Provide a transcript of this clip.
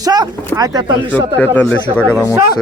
আয় 4300। 4300 টাকা দাম হচ্ছে।